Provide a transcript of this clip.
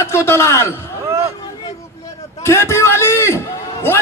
को दलाल केपी ओली।